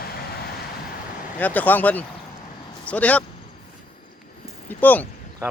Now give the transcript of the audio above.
นี่ครับเจ้าของเพิ่น สวัสดีครับ พี่โป้ง